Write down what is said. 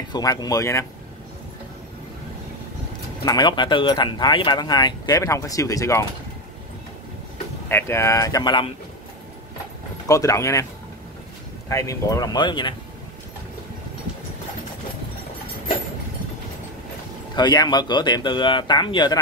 Phường 2 quận 10 nha anh em. Nằm ở góc ngã tư Thành Thái với 3 tháng 2, kế bên hông cái siêu thị Sài Gòn. Ẹt 135 có tự động nha anh em. Thay nguyên bộ lòng mới luôn nha anh em. Thời gian mở cửa tiệm từ 8 giờ tới.